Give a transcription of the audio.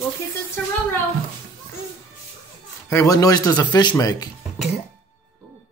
Blow kisses to Roro. Hey, what noise does a fish make?